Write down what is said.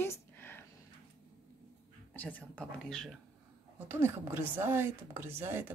Есть. Сейчас я вам поближе. Вот он их обгрызает, обгрызает.